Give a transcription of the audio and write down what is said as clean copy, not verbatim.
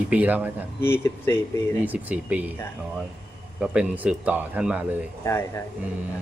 กี่ปีแล้วอาจารย์ 24 ปีแล้ว 24 ปี ใช่ อ๋อก็เป็นสืบต่อท่านมาเลย ใช่ใช่ อืม